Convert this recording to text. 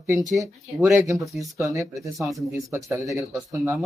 ఊరేగింపు తీసుకొని ప్రతి సంవత్సరం తీసుకొచ్చి తల్లి దగ్గరికి వస్తున్నాము.